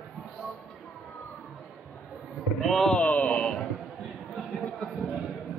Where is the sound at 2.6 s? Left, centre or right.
Centre.